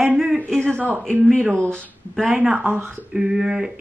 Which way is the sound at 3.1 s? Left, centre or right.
Centre.